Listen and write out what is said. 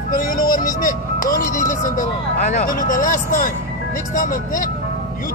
You know what means me? Don't need to listen to I know. Tell you the last time. Next time I'm there, you.